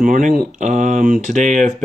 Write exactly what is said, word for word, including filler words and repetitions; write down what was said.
Morning. Um, today I've